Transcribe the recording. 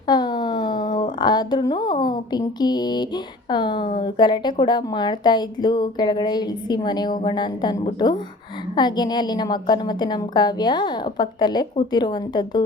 ಆದ್ರೂ ಪಿಂಕಿ ಗಲಾಟೆ ಕೂಡ ಮಾಡ್ತಾಯಿದ್ಲು, ಕೆಳಗಡೆ ಇಳಿಸಿ ಮನೆಗೆ ಹೋಗೋಣ ಅಂತ ಅಂದ್ಬಿಟ್ಟು. ಹಾಗೆಯೇ ಅಲ್ಲಿ ನಮ್ಮ ಅಕ್ಕನೂ ಮತ್ತು ನಮ್ಮ ಕಾವ್ಯ ಪಕ್ಕದಲ್ಲೇ ಕೂತಿರುವಂಥದ್ದು.